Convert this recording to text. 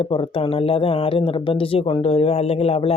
പുറത്താണ്. അല്ലാതെ ആരും നിർബന്ധിച്ച് കൊണ്ടുവരിക അല്ലെങ്കിൽ അവളെ.